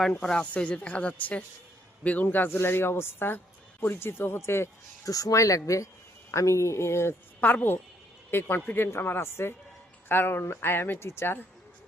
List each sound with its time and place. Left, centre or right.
0.0 s a woman's voice: centre; by 4.7 s left
5.0 s speech: left
7.4 s a woman's voice: left